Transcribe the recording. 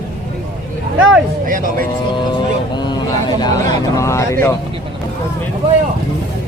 Ayan o, may discount. So, kung kailangan ng mga relo.